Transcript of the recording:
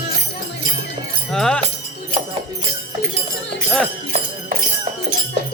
आहा.